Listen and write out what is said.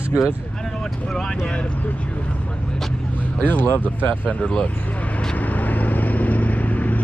Good. I don't know what to put on yet. I just love the fat fender look.